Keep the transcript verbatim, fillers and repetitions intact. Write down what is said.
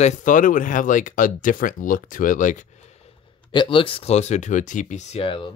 I thought it would have like a different look to it. Like, it looks closer to a T P C I.